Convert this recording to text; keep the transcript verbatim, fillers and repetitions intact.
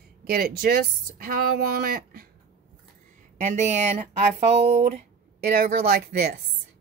Get it just how I want it. And then I fold it over like this.